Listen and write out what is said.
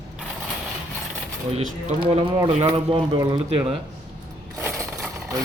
ഇഷ്ടം പോലെ മോഡലാണ് ബോംബെ വെള്ളം എടുത്താണ്.